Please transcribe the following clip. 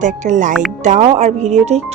একটা লাইক দাও আর ভিডিওটা একটু।